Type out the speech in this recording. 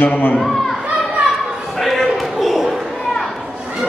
Gentlemen.